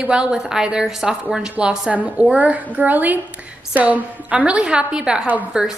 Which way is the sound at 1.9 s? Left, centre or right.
Right.